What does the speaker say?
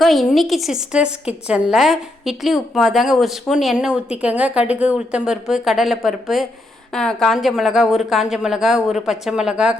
இன்றைக்கி சிஸ்டர்ஸ் கிச்சனில் இட்லி உப்புமா தாங்க. ஒரு ஸ்பூன் எண்ணெய் ஊற்றிக்கோங்க. கடுகு, உளுத்தம்பருப்பு, கடலைப்பருப்பு, காஞ்ச மிளகா, ஒரு காஞ்ச மிளகா, ஒரு பச்சை மிளகா.